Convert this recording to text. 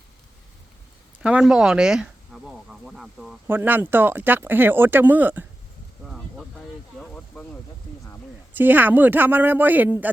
ถ้ามันบ่ออกเด้ ถ้าบ่ออกก็หดน้ำต่อ หดน้ำต่อจักให้อดจักมื้อ ก็อดไป เดี๋ยวอดเบิ่งเลยจัก 4-5 มื้อ 4-5 มื้อ ถ้ามันบ่เห็น